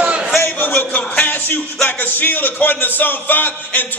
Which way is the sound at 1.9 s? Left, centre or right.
Left.